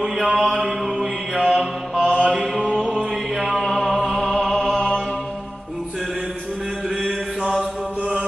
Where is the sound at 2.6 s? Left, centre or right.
Right.